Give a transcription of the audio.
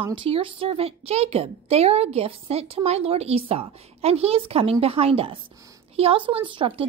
To your servant Jacob. They are a gift sent to my lord Esau, and he is coming behind us. He also instructed